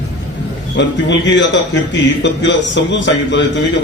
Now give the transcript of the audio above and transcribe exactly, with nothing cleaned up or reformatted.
पण ती मुलगी आता फिरती, पण तिला समजून सांगितलं तुम्ही.